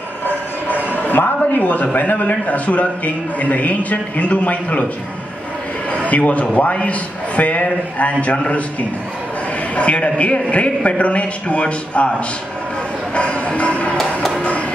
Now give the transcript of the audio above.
Mahabali was a benevolent Asura king in the ancient Hindu mythology. He was a wise, fair and generous king. He had a great patronage towards arts.